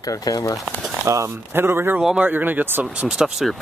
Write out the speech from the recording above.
On camera. Headed over here to Walmart. You're gonna get some stuff so your